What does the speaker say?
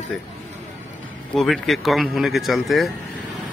Covid के कम होने के चलते।